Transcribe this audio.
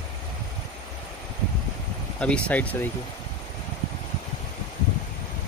अब इस साइड से देखिए।